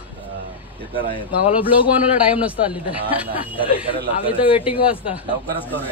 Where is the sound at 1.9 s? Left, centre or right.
Centre.